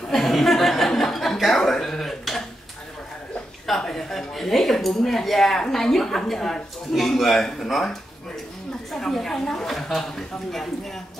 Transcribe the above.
Quảng cáo rồi. Để trong bụng nha. Dạ. Hôm nay nhất định rồi. Nghiện về không cần nói. Sao bây giờ không nói? Không nhận nha.